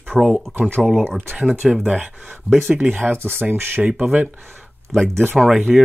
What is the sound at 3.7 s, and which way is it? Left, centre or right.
Speech, right.